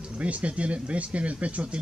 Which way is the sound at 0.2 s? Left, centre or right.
Right.